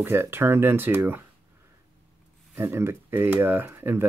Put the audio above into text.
Kit turned into an Inventor.